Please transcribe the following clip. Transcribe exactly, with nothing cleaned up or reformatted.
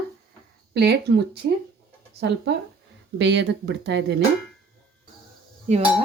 Plate ಮುಚ್ಚಿ ಸ್ವಲ್ಪ ಬೇಯೋದಕ್ಕೆ ಬಿಡ್ತಾಯಿದ್ದೀನಿ ಇವಾಗ.